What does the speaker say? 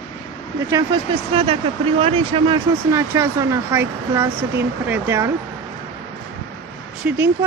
Deci am fost pe strada Căprioarei și am ajuns în acea zonă high class din Predeal. Și dincolo